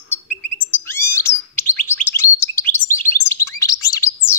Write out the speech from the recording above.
(no speech)